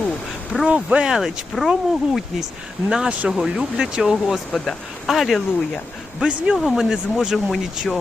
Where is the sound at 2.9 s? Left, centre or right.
Centre.